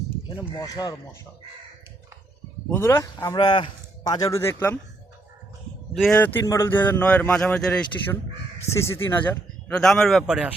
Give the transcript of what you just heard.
এখানে মশা আর মশা। বন্ধুরা, আমরা পাজেরো দেখলাম, 2003 মডেল, 2009-এর মাঝামাঝি রেজিস্ট্রেশন, সিসি 3000। এটা দামের ব্যাপারে।